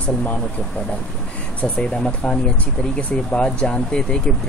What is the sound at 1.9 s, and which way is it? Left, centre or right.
Speech, centre.